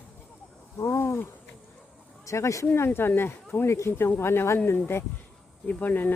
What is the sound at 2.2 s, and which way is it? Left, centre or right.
Speech, left.